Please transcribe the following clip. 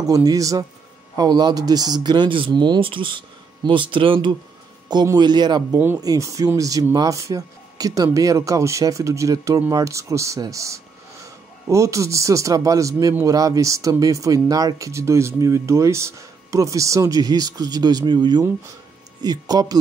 Protagoniza ao lado desses grandes monstros, mostrando como ele era bom em filmes de máfia, que também era o carro-chefe do diretor Martin Scorsese. Outros de seus trabalhos memoráveis também foi Narc, de 2002, Profissão de Riscos, de 2001 e Cop.